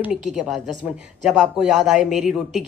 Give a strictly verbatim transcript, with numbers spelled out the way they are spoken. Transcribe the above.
निक्की के पास दस मिनट, जब आपको याद आए मेरी रोटी।